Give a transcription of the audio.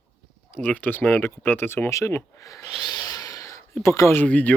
Вдруг хтось мене буде купляти цю машину. І покажу відео.